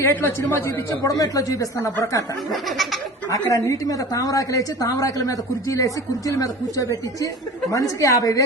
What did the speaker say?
ఏట్లో సినిమా చూపించి బుడమేట్లో చూపిస్తున్న బుర్రకథ. అక్కడ నీటి మీద తామరాకులేసి, తామరాకుల మీద కుర్చీలేసి, కుర్చీల మీద కూర్చోబెట్టించి మనిషికి 50,000.